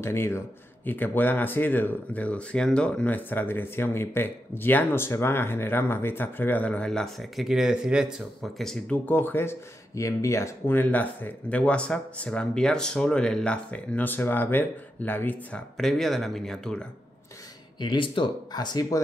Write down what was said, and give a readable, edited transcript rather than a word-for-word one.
Contenido y que puedan así deduciendo nuestra dirección IP. Ya no se van a generar más vistas previas de los enlaces. ¿Qué quiere decir esto? Pues que si tú coges y envías un enlace de WhatsApp, se va a enviar solo el enlace, no se va a ver la vista previa de la miniatura. Y listo, así puedes.